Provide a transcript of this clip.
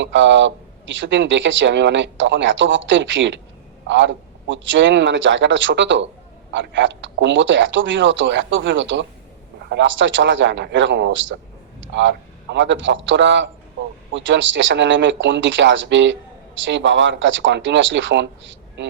আহ, কিছুদিন দেখেছি আমি, মানে তখন এত ভক্তের ভিড়, আর উজ্জয়ন মানে জায়গাটা ছোট তো, আর কুম্ভতে এত ভিড় হতো, এত ভিড় হতো, রাস্তায় চলা যায় না এরকম অবস্থা। আর আমাদের ভক্তরা উজ্জয়ন স্টেশনে নেমে কোন দিকে আসবে, সেই বাবার কাছে কন্টিনিউয়াসলি ফোন।